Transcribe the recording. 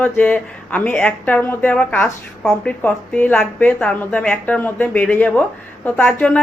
যে আমি একটার মধ্যে আমার কাজ কমপ্লিট করতেই লাগবে, তার মধ্যে আমি একটার মধ্যে বেরিয়ে যাব। তো তার জন্য।